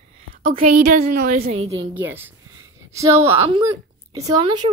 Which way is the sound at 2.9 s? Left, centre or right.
Centre.